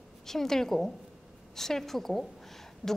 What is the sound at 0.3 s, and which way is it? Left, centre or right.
A woman's voice, centre.